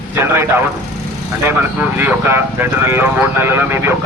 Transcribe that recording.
Generate అవ్వదు. అంటే మనకు ఇది ఒక 2 నెలల్లో 3 నెలల్లో మేబీ ఒక